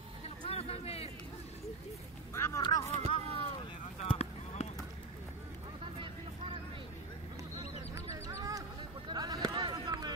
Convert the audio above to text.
¡Vamos, rojos, vamos!